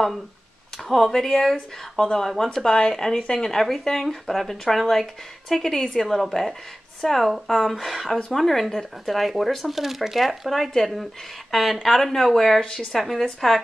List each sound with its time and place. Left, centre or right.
0.8 s speech: centre
2.0 s speech: left
2.2 s speech: centre
3.4 s speech: centre